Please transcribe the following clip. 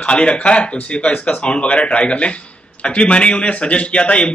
खाली रखा है तो इसी का इसका साउंड वगैरह ट्राई कर लें। एक्चुअली मैंने उन्हें सजेस्ट किया था, ये।